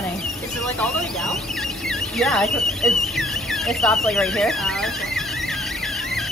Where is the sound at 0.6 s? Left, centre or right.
Centre.